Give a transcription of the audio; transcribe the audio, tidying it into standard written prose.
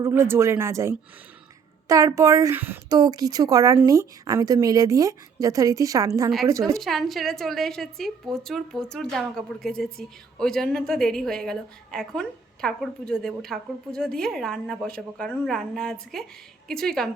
কাপড়গুলো জ্বলে না যায়। তারপর তো কিছু করার নেই, আমি তো মেলে দিয়ে যথারীতি স্নান ধান করে চলে স্নান সেরে চলে এসেছি। প্রচুর প্রচুর জামা কাপড় কেচেছি, ওই জন্য তো দেরি হয়ে গেল। এখন ঠাকুর পুজো দেবো, ঠাকুর পুজো দিয়ে রান্না বসাবো, কারণ রান্না আজকে কিছুই।